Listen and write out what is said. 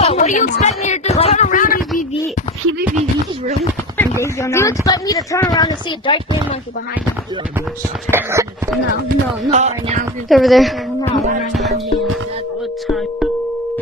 What do you expect me to do? Turn around PBBV's room. Do you expect me to turn around and see a dark green monkey behind me? No, not right now. Over there. No, right now. What time?